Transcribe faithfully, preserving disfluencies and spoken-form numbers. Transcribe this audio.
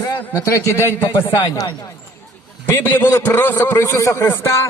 На третій день по Писанню. В Біблії було пророцтво про Ісуса Христа.